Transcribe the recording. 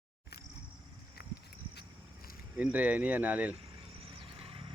இன்றைய இனிய நாளில்.